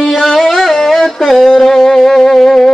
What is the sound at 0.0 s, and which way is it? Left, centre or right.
Music, centre.